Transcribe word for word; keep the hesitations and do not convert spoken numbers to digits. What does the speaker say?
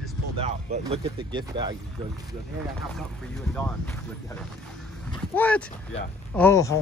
Just pulled out, but look at the gift bag. He goes, he goes, hey, I have something for you and Don. Look at it. What? Yeah. Oh,